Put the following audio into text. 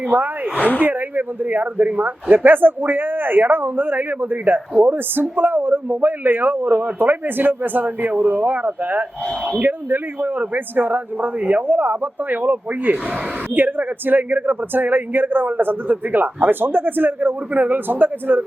தெரியுமா? இந்திய ரயில்வே மந்திரி யாருன்னு தெரியுமா? இதை பேசக்கூடிய இடம் வந்து ரயில்வே மந்திரி கிட்ட. ஒரு சிம்பிளா ஒரு மொபைல்லையோ ஒரு தொலைபேசியிலோ பேச வேண்டிய ஒரு விவகாரத்தை இங்க இருந்து டெல்லிக்கு போய் ஒரு பேசிட்டு வர்றான்னு சொல்றது எவ்வளவு அபத்தம், எவ்வளவு பொய். இங்க இருக்கிற கட்சியில இங்க இருக்கிற பிரச்சனைகளை இங்க இருக்கிறவங்கள்ட்ட சந்தித்து தீர்க்கலாம். அவன் சொந்த கட்சியில இருக்கிற உறுப்பினர்கள், சொந்த கட்சியில இருக்கிற